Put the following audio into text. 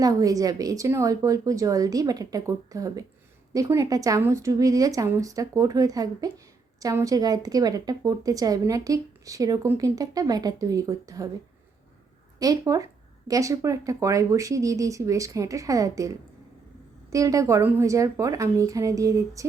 হয়ে যাবে। এর জন্য অল্প অল্প জল দিয়ে ব্যাটারটা করতে হবে। দেখুন, একটা চামচ ডুবিয়ে দিলে চামচটা কোট হয়ে থাকবে, চামচের গায়ের থেকে ব্যাটারটা পড়তে চাইবে না, ঠিক সেরকম কিন্তু একটা ব্যাটার তৈরি করতে হবে। এরপর গ্যাসের পর একটা কড়াই বসিয়ে দিয়ে দিয়েছি বেশ খানিকটা সাদা তেল। তেলটা গরম হয়ে যাওয়ার পর আমি এখানে দিয়ে দিচ্ছি।